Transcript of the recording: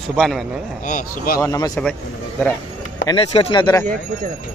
సుబాన్. సుబాన్. నమస్తే భాయ్. ధర ఎన్ని వచ్చిన ధర?